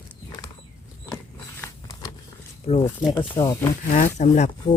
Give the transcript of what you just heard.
ปลูกในกระสอบนะคะสำหรับผู้